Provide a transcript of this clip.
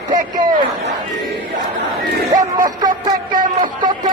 থেকে, মস্কো থেকে, মস্কো।